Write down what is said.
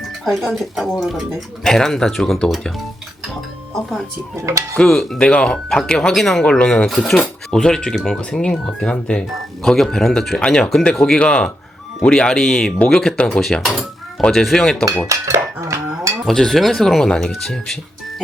발견됐다고 그러던데. 베란다 쪽은 또 어디야? 아빠 집 베란다. 그 내가 밖에 확인한 걸로는 그쪽 모서리 쪽이 뭔가 생긴 것 같긴 한데 거기가 베란다 쪽 아니야. 근데 거기가 우리 알이 목욕했던 곳이야. 어제 수영했던 곳. 아. 어제 수영해서 그런 건 아니겠지 혹시?